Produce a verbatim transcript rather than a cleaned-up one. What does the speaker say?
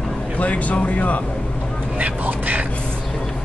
Plague Zodia. Nipple tits.